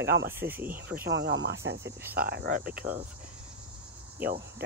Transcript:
Like, I'm a sissy for showing y'all my sensitive side, right? Because, yo,